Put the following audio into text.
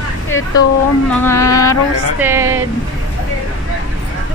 Ito, mga roasted.